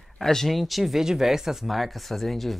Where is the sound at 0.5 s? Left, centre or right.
Centre.